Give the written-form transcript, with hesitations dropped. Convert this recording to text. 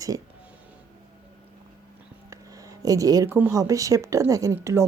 এই যে এরকম হবে শেপটা, দেখেন একটু।